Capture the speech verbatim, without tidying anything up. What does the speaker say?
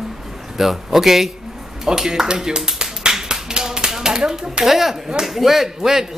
Betul. Okay. Okay, thank you. Tak ada ke? Saya, when when.